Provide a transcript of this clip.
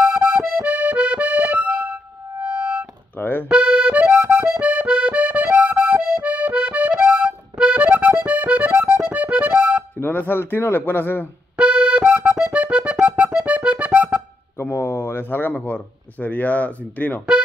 Otra vez. Si no le sale el trino, le pueden hacer como le salga mejor. Sería sin trino.